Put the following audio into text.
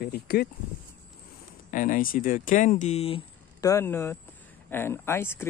Very good. And I see the candy, donut, and ice cream.